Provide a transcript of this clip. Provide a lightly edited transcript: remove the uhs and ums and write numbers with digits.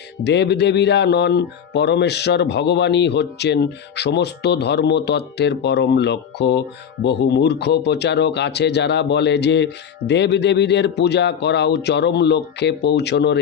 দেবদেবীরা নন, পরমেশ্বর ভগবানই হচ্ছেন সমস্ত ধর্মতত্ত্বের পরম লক্ষ্য। বহু মূর্খ প্রচারক আছে যারা বলে যে দেবদেবীদের পূজা করাও চরম লক্ষ্যে পৌঁছনোর।